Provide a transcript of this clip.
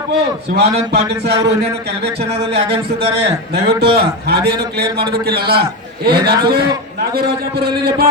ಶಿವಾನಂದ್ ಪಾಟೀಲ್ ಸಾಹೇಬರು ಇನ್ನೇನು ಕೆಲವೇ ಕ್ಷಣದಲ್ಲಿ ಆಗಮಿಸಿದ್ದಾರೆ. ದಯವಿಟ್ಟು ಹಾದಿಯನ್ನು ಕ್ಲಿಯರ್ ಮಾಡಬೇಕಿಲ್ಲಲ್ಲ. ನಾಗು ರಾಜಾಪುರ ಎಲ್ಲಿದೆಯಪ್ಪ?